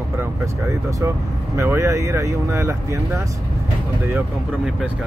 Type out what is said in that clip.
Comprar un pescadito. So, me voy a ir ahí a una de las tiendas donde yo compro mi pescadito.